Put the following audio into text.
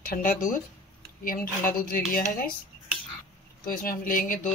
ठंडा दूध। ये हमने ठंडा दूध ले लिया है गाइस। तो इसमें हम लेंगे 2